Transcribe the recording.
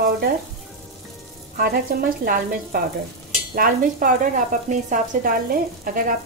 Powder, आधा चम्मच लाल मिर्च पाउडर। लाल मिर्च पाउडर आप अपने हिसाब से डाल लें। अगर आप